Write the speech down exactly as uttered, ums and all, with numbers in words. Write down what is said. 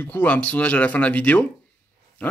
Du coup, un petit sondage à la fin de la vidéo.